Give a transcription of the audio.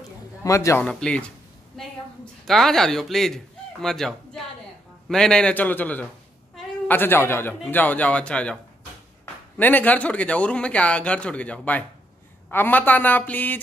मत जाओ ना प्लीज। नहीं, अब हम कहाँ जा रही हो? प्लीज मत जाओ। जा रहे हैं। नहीं नहीं नहीं, चलो चलो चलो। अच्छा जाओ जाओ जाओ जाओ जाओ, अच्छा जाओ। नहीं नहीं, घर छोड़ के जाओ, रूम में क्या, घर छोड़ के जाओ। बाय, अब मत आना प्लीज।